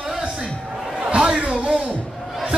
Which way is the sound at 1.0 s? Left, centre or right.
Right.